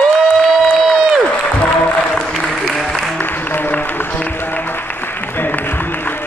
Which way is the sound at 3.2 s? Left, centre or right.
Left.